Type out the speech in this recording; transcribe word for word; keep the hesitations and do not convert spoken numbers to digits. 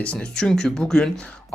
Çünkü bugün